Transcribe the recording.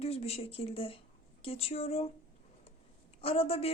Düz bir şekilde geçiyorum. Arada bir